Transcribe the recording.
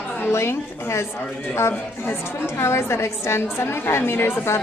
length has twin towers that extend 75 meters above.